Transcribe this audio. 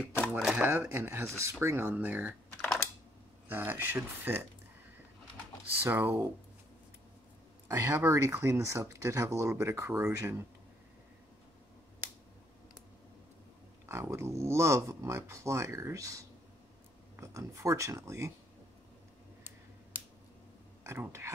Than what I have, and it has a spring on there that should fit. So I have already cleaned this up. It did have a little bit of corrosion. I would love my pliers, but unfortunately I don't have.